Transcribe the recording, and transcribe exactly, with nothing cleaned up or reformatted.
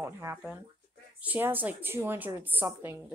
Won't happen. She has like two hundred something.